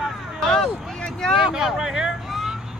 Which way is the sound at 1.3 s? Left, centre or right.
Centre.